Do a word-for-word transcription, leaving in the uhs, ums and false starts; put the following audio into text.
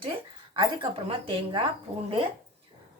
அதுக்கப்புறமா தேங்காய், பூண்டு.